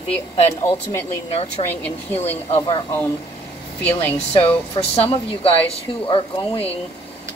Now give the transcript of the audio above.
And ultimately nurturing and healing of our own feelings. So for some of you guys who are going